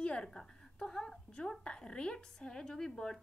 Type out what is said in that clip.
Year का। तो हम जो रेट्स है, जो भी बर्थ।